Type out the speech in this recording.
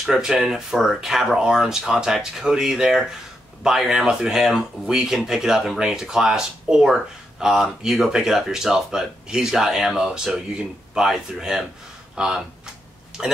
Description for Cabra Arms. Contact Cody there. Buy your ammo through him. We can pick it up and bring it to class, or you go pick it up yourself. But he's got ammo, so you can buy it through him. And